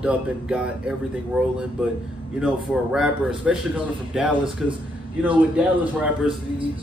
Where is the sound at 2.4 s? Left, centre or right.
Centre.